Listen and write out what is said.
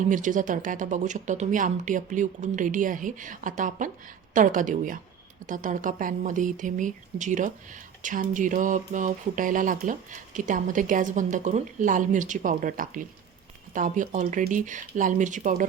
मिरचीचा तडका. आता बघू शकता तुम्ही, आमटी आपली उकडून रेडी आहे. आता आपण तडका देऊया. आता तडका पॅनमध्ये इथे मी जिरं, छान जिरं फुटायला लागलं की त्यामध्ये गॅस बंद करून लाल मिरची पावडर टाकली. आता आम्ही ऑलरेडी लाल मिरची पावडर.